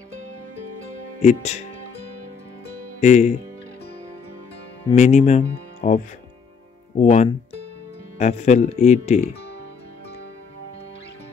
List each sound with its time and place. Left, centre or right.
1.2 s speech: left
3.0 s speech: left
4.8 s speech: left